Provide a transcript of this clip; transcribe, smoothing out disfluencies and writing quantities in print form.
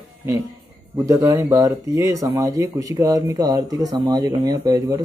මේ බුද්ධ කාලීන භාරතීය සමාජයේ කෘෂිකාර්මික ආර්ථික සමාජ ක්‍රමයක් පැවති බවට.